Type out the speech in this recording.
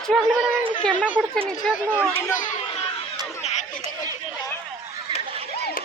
ನಿಜವಾಗ್ಲೂ ಮೇಡಮ್, ನಂಗೆ ಕೆಮ್ಮೆ ಕೊಡುತ್ತೆ ನಿಜವಾಗ್ಲೂ.